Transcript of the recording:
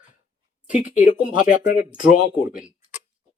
ঠিক এরকম ভাবে আপনারা ড্র করবেন।